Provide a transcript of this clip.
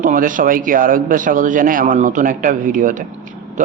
তোমাদের সবাইকে আরও একবার স্বাগত জানাই আমার নতুন একটা ভিডিওতে। তো।